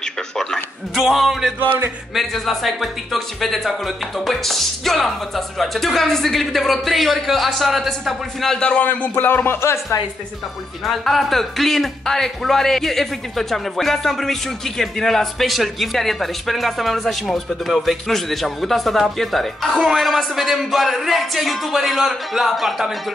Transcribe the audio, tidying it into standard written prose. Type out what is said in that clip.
Și pe Fortnite. Doamne, Doamne, mergeți la site pe TikTok și vedeți acolo TikTok. Bă, eu l-am învățat să joace. Știu că am zis în clip de vreo 3 ori că așa arată setup-ul final, dar, oameni buni, până la urmă ăsta este setup-ul final. Arată clean, are culoare, e efectiv tot ce am nevoie. Lângă asta am primit și un keycap din ăla special gift, iar e tare. Și pe lângă asta mi-am lăsat și mousepad-ul meu vechi. Nu știu de ce am făcut asta, dar e tare. Acum a mai rămas să vedem doar reacția youtuberilor la apartamentul.